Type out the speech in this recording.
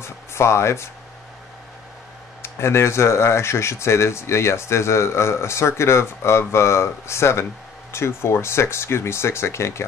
5, and there's a, actually I should say there's, yes, there's a circuit of 7, 2, 4, 6, excuse me, 6, I can't count.